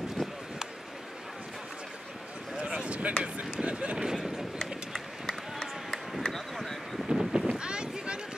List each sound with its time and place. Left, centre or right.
2.5 s a sound: right
4.0 s run: centre
4.6 s run: centre
6.1 s a sound: centre
7.1 s sheep: centre
7.4 s boat: centre